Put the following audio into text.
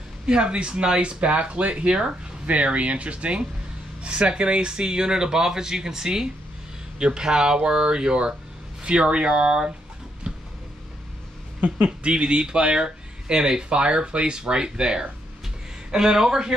You have these nice backlit here. Very interesting. Second AC unit above, as you can see. Your power, your Furrion, DVD player, and a fireplace right there. And then over here